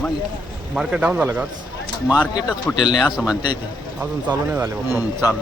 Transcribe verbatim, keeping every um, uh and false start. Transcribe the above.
Market down झालं का आज? मार्केटच फुटेल नाही असं म्हणता येते. अजून चालू नाही झाले. हम्म, चालू.